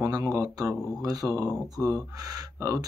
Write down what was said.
원한 것 같더라고. 그래서.